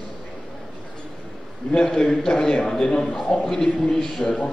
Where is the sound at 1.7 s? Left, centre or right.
Left.